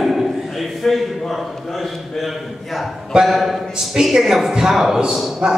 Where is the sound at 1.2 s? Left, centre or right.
Centre.